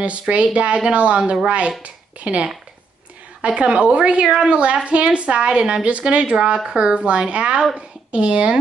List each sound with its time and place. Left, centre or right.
0.3 s a woman's voice: right